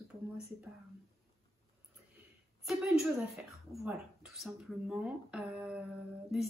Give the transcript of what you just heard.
Pour moi, c'est pas une chose à faire. Voilà, tout simplement. N'hésitez